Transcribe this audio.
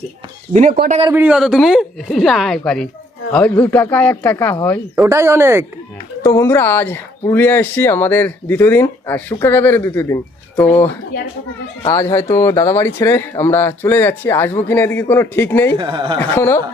দিনে ক টাকার বিড়ি বাঁধো তুমি? না পারি হয় 2 টাকা 1 টাকা হয়। ওটাই অনেক। তো বন্ধুরা, আজ পুরুলিয়া এসেছি, আমাদের দ্বিতীয় দিন আর শুক্কাকাদের দ্বিতীয় দিন। তো আজ হয়তো দাদা বাড়ি ছেড়ে আমরা চলে যাচ্ছি, আসবো কিনা এদিকে কোনো ঠিক নেই এখনো।